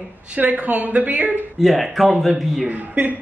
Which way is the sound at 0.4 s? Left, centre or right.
Right.